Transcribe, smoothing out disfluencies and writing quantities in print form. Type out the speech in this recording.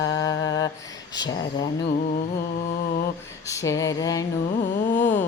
ಶರಣು ಶರಣು.